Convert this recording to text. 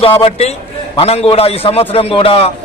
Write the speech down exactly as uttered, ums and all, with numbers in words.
కాబట్టి మనం కూడా ఈ సంవత్సరం కూడా.